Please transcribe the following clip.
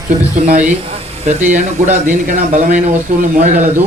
చూపిస్తున్నాయి. ప్రతి ఏనుగు కూడా దీనికన్నా బలమైన వస్తువులను మోయగలదు.